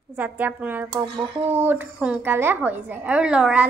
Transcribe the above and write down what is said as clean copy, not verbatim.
যাতে আপোনালোকক বহুত সোনকালে হৈ যায় আৰু লৰা।